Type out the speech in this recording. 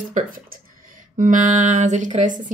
Perfect. Mas ele cresce assim.